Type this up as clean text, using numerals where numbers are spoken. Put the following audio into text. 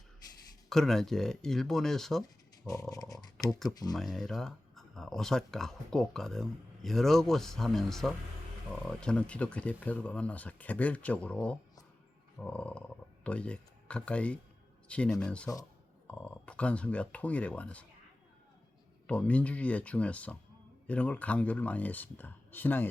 그러나 이제 일본에서 도쿄뿐만 아니라 오사카, 후쿠오카 등 여러 곳에서 하면서 저는 기독교 대표들과 만나서 개별적으로 또 이제 가까이 지내면서 북한 선교와 통일에 관해서 또 민주주의의 중요성 이런 걸 강조를 많이 했습니다. 신앙의.